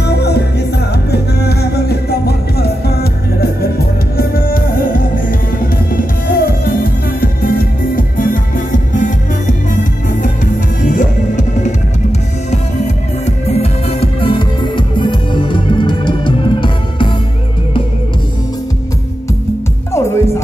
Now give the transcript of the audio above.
ที่สามเป็นนาผลิตผลเกิดมาจะได้เป็นผลและนะ เอาลุย